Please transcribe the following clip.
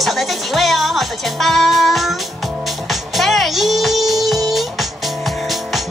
手的这几位哦，好，左前方，3、2、1。